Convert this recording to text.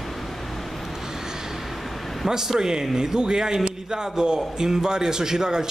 Mastroianni, tu che hai militato in varie società